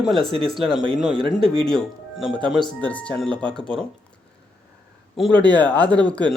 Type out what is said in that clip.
சபரிமலை சீரீஸில் நம்ம இன்னும் 2 வீடியோ நம்ம தமிழ் சித்தர்ஸ் சேனலில் பார்க்க போகிறோம். உங்களுடைய ஆதரவுக்கு.